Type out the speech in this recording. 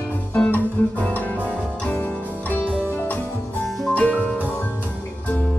(no speech)